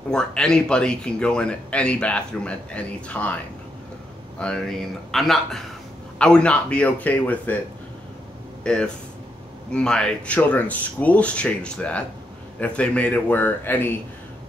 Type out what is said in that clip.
Where anybody can go in any bathroom at any time. I mean, I would not be okay with it if my children's schools changed that. If they made it where any